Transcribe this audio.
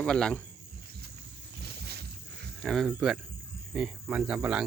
ำปะหลัง เห็นไหมเพื่อนๆนี่มันสำปะหลัง